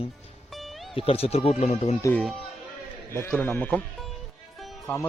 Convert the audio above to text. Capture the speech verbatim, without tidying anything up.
ఇక్కడ చిత్రకూట్లో ఉన్నటువంటి భక్తుల నమ్మకం. కామ.